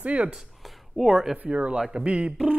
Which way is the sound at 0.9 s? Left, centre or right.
Centre.